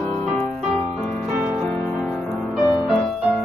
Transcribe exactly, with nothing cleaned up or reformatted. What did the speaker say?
(no speech)